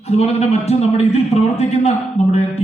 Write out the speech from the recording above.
അതുപോലെ തന്നെ മറ്റു നമ്മുടെ ഇതിൽ പ്രവർത്തിക്കുന്ന നമ്മുടെ.